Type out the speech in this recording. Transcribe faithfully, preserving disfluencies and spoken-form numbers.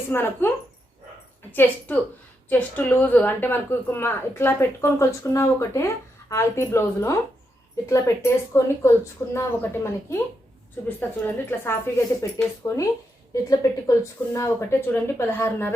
మనకు chest chest loose అంటే మనకు ఇట్లా పెట్టుకొని కొలుచుకున్నా ఒకటే, ఆల్తీ బ్లౌజ్లో ఇట్లా పెట్టేసుకొని కొలుచుకున్నా ఒకటి మనకి చూపిస్తా చూడండి. ఇట్లా సాఫీగా అయితే పెట్టేసుకొని ఇట్లా పెట్టి కొలుచుకున్నా ఒకటే చూడండి, పదహారున్నర.